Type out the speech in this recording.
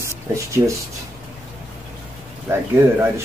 It's just that good. I just